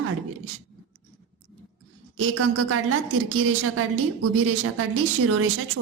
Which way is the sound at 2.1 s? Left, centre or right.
Right.